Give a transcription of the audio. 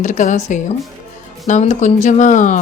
வெந்திருக்க தான் செய்யும். நான் வந்து கொஞ்சமாக.